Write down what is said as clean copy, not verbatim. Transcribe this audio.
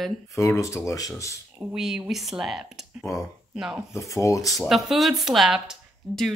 Food was delicious. We slept. Well, no. The food slapped. The food slapped. Due